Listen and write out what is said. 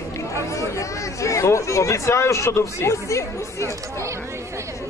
То обіцяю, що до всіх.